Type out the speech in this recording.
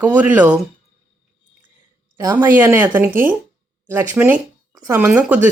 ఊరిలో రామయ్య అనే అతనికి లక్ష్మిని సంబంధం.